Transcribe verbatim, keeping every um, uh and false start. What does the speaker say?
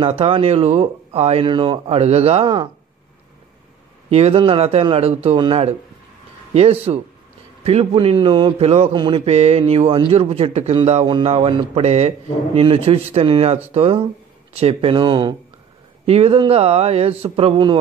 నతానేలు ఆయనను అడగగా, ఈ విధంగా నతానేలు అడుగుతూ ఉన్నాడు. యేసు, పిలుపు నిన్ను పిలవక మునిపే నీవు అంజూరపు చెట్టు కింద ఉన్నావన్నప్పుడే నిన్ను చూచితని అతనితో చెప్పెను. ఈ విధంగా యేసు ప్రభువును.